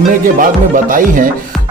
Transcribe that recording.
के बाद में बताई हैं।